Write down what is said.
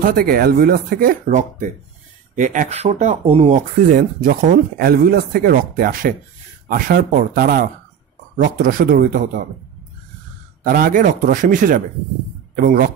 কোথা থেকে? অ্যালভিওলাস থেকে রক্তে। এই 100টা অণু অক্সিজেন যখন অ্যালভিওলাস থেকে রক্তে আসে, আসার পর তারা রক্তরসে দ্রবীভূত হতে হবে। তারা আগে রক্তরসে মিশে যাবে এবং রক্ত